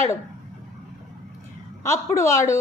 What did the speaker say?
అప్పుడు వాడు.